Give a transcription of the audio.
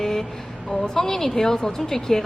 성인이 되어서 춤출 기회가.